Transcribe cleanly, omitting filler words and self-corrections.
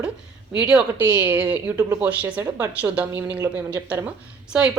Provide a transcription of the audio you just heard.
Video ఒకటి యూట్యూబ్లో post చేశాడు. బట్ చూద్దాం ఈవినింగ్ లోపు ఏమని చెప్తారేమో. సో ఇప్పుడు.